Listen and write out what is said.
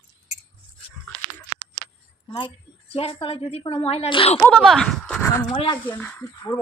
তোমার চেয়ারের তলায় যদি কোনো ময়লা ও বাবা, ময়লা আমি কি করবো?